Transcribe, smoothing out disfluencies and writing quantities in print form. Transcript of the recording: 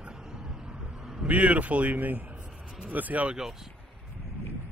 Beautiful evening. Let's see how it goes.